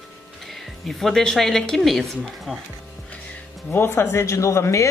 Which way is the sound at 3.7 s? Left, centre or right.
Left.